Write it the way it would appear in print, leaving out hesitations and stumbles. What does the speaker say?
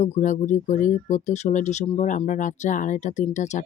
ঘোরাঘুরি করি। প্রত্যেক 16 ডিসেম্বর আমরা রাত্রে 2:30, 3টা, 4।